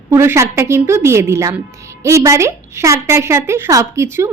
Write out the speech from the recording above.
পুরো শাকটা কিন্তু দিয়ে দিলাম। এইবারে শাকটার সাথে সব কিছু